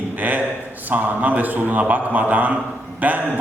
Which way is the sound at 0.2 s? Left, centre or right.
Right.